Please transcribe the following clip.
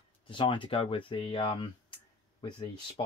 Designed to go with the